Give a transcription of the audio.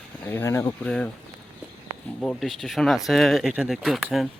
এখানে উপরে boat station আছে, এটা দেখতে পাচ্ছেন।